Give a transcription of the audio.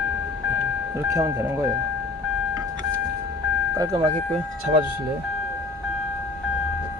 이렇게 하면 되는 거예요. 깔끔하게 했고요. 잡아주실래요?